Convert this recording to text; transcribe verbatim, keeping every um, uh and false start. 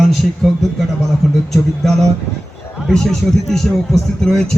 শিক্ষক, দুধঘাটা বালাখণ্ড উচ্চ বিদ্যালয়। বিশেষ অতিথি হিসেবে উপস্থিত রয়েছে।